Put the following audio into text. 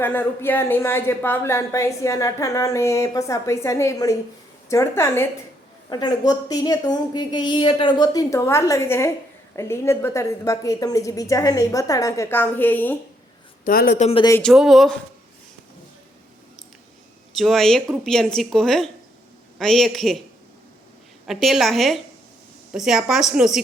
આના રૂપિયા ને એમાં જે પાવલા ને પૈસા ને અઠાના ને પસા પૈસા ને મળી જડતા ને અટાણે ગોતતી ને તો હું કે એ અટાણે ગોતી ને તો વાર લાગી જાય, એટલે એને જ બતાડી દીધું. બાકી તમને જે બીજા હે ને એ બતાડા કે કામ હે ઈ. તો હાલો તમે બધા જોવો. જો આ 1 રૂપિયાનો સિક્કો હે, આ એક હે, આ ટેલા હે, પછી આ 5નો સિક્કો.